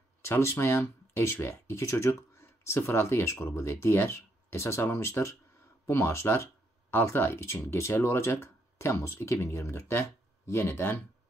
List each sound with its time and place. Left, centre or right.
0.2 s speech: left